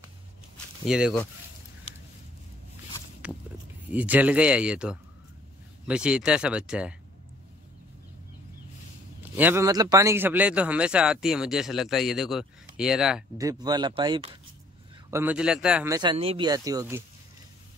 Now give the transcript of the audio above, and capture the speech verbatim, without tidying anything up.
ये देखो ये जल गया, ये तो बस ये इतना सा बच्चा है। यहाँ पे मतलब पानी की सप्लाई तो हमेशा आती है मुझे ऐसा लगता है। ये देखो ये रहा ड्रिप वाला पाइप, और मुझे लगता है हमेशा नहीं भी आती होगी।